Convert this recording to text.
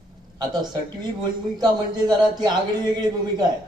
आता सटवी भूमिका म्हणजे जरा ती आगळी वेगळी भूमिका आहे.